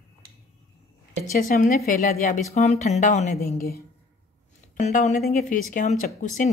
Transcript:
अच्छे से हमने फैला दिया। अब इसको हम ठंडा होने देंगे, फिर इसके हम चक्कू से।